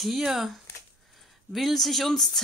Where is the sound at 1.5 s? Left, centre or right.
Centre.